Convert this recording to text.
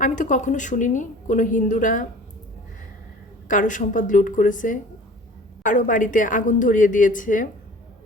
আমি তো কখনো শুনিনি কোনো হিন্দুরা কারো সম্পদ লুট করেছে, কারো বাড়িতে আগুন ধরিয়ে দিয়েছে।